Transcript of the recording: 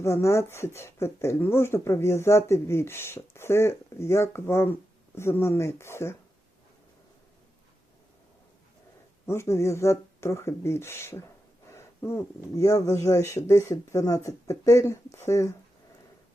12 петель. Можна пров'язати більше. Це як вам заманеться. Можна в'язати трохи більше. Ну, я вважаю, що 10-12 петель це.